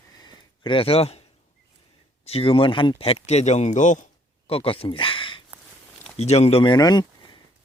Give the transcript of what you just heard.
그래서 지금은 한 100개 정도 꺾었습니다. 이 정도면은.